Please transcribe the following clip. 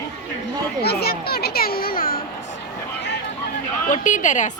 ওটি দাঁড়া।